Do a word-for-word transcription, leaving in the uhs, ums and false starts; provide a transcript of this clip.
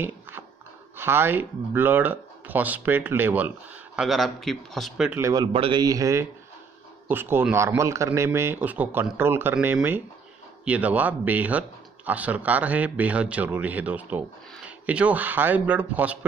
High blood phosphate level, अगर आपकी phosphate level बढ़ गई है, उसको नॉर्मल करने में, उसको कंट्रोल करने में ये दवा बेहद असरकार है, बेहद ज़रूरी है दोस्तों। ये जो high blood phosphate.